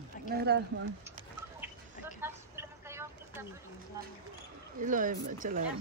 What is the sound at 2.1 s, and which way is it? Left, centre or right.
Vehicle, centre.